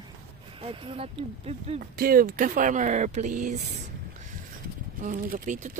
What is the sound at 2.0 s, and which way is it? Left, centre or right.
Speech, right.